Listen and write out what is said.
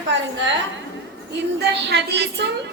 பாருங்க, இந்த ஹதீஸும்.